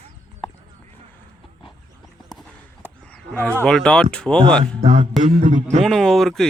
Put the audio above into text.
Nice ball, dot, over. 3 ஓவருக்கு.